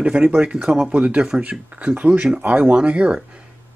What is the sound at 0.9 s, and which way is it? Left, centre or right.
Speech, right.